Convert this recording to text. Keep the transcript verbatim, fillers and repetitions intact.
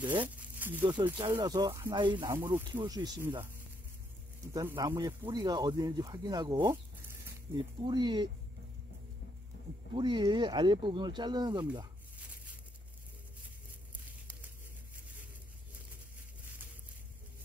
네, 이것을 잘라서 하나의 나무로 키울 수 있습니다. 일단 나무의 뿌리가 어디 있는지 확인하고 이 뿌리, 뿌리의 아랫부분을 자르는 겁니다.